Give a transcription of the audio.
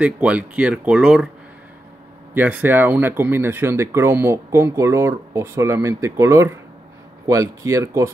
Cualquier color, ya sea una combinación de cromo con color o solamente color, cualquier cosa.